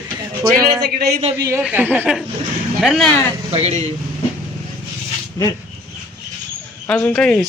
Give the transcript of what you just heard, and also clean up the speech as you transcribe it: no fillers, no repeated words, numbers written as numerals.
चेंगड्याचा किडा इथं बी आहे का? धर ना. पगडी. धर. अजून काय?